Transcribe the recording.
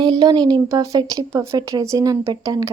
లో నేను imperfectly perfect resin అని పెట్టాను.